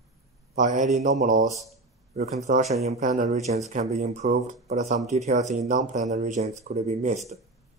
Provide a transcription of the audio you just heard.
By adding normal loss, reconstruction in planar regions can be improved, but some details in nonplanar regions could be missed.